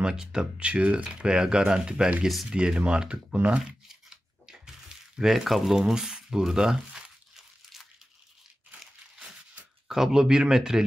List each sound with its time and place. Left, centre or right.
0.0 s speech: centre
3.9 s a sound: centre
5.8 s speech: centre
9.8 s speech: centre